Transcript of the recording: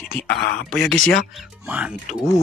Ini apa ya guys ya? Mantul.